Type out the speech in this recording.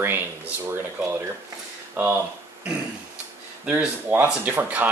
Grains, we're going to call it here. There's lots of different kinds.